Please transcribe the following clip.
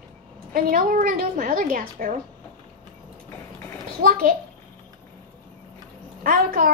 And you know what we're gonna do with my other gas barrel? Pluck it out of the car.